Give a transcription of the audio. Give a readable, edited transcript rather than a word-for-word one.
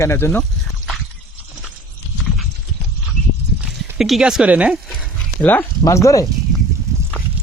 দেখানোর জন্য। কি কাজ করে না এলা মাছ ধরে?